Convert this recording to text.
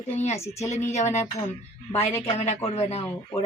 নিয়ে আসি, ছেলে নিয়ে যাবে না ফোন, বাইরে ক্যামেরা করবে না ও। ওরা।